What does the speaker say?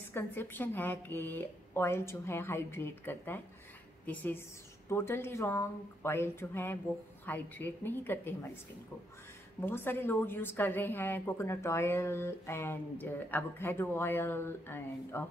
Misconception है कि oil जो है हाइड्रेट करता है। This is totally wrong. Oil जो है वो हाइड्रेट नहीं करते हमारी स्किन को। बहुत सारे लोग यूज़ कर रहे हैं coconut oil and avocado oil and।